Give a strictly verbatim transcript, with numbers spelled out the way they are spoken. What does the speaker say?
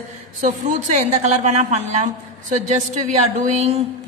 So ஃப்ரூட்ஸை எந்த colour வேணால் பண்ணலாம். So just we are doing.